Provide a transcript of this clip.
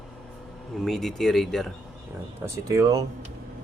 Humidity reader. Yan. Tapos ito yung